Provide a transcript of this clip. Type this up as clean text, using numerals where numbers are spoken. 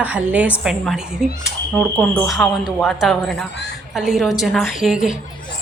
ಅಲ್ಲೇ ಸ್ಪೆಂಡ್ ಮಾಡಿದ್ದೀವಿ. ನೋಡಿಕೊಂಡು ಆ ಒಂದು ವಾತಾವರಣ, ಅಲ್ಲಿರೋ ಜನ ಹೇಗೆ.